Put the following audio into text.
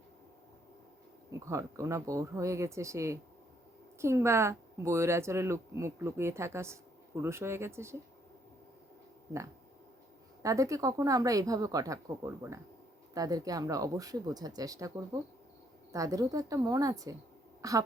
ঘরকোনা বউ হয়ে গেছে সে, কিংবা বউয়ের আঁচলে মুখ লুকিয়ে থাকা পুরুষ হয়ে গেছে সে। না, তাদেরকে কখনো আমরা এভাবে কটাক্ষ করব না। তাদেরকে আমরা অবশ্যই বোঝার চেষ্টা করব। তাদেরও তো একটা মন আছে।